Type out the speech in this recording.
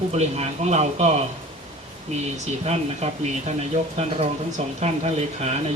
ผู้บริหารของเราก็ มี4ท่านนะครับ มีท่านนายกท่านรองทั้งสองท่านท่านเลขานาย